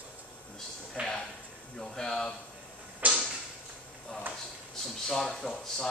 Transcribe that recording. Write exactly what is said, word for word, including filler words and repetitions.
And this is the pad. You'll have uh, some solder fillet.